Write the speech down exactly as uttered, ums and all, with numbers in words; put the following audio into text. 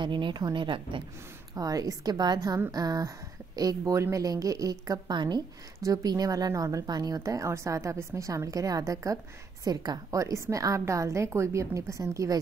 Marinate होने रख दें। और इसके बाद हम एक बोल में लेंगे एक कप पानी, जो पीने वाला नॉर्मल पानी होता है, और साथ आप इसमें शामिल करें आधा कप सिरका। और इसमें आप डाल दें कोई भी अपनी पसंद की।